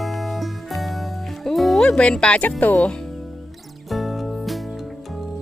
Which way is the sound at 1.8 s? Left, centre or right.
Centre.